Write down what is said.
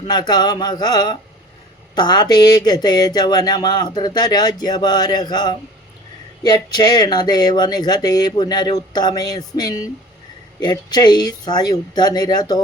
കാമഃ താതേ ഗതേ ച വനമാതൃതരാജ്യഭാരഃ. യക്ഷേണ ദേവ നിഹതേ പുനരുത്തമേസ്മിൻ യക്ഷൈ സയുദ്ധനിരതോ.